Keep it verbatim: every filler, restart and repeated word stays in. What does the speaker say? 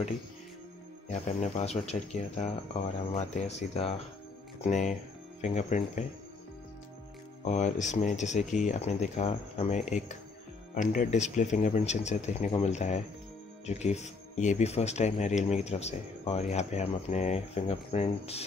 यहाँ पे हमने पासवर्ड सेट किया था और हम आते हैं सीधा अपने फिंगरप्रिंट पे। और इसमें जैसे कि आपने देखा हमें एक under display fingerprint sensor देखने को मिलता है, जो कि ये भी फर्स्ट टाइम है रियलमी की तरफ से। और यहाँ पे हम अपने फिंगरप्रिंट्स।